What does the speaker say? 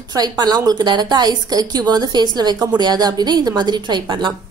Try பண்ணலாம். உங்களுக்கு டைரெக்டாக ஐஸ் கியூபை வந்து ஃபேஸில் வைக்க முடியாது அப்படின்னா இந்த மாதிரி ட்ரை பண்ணலாம்.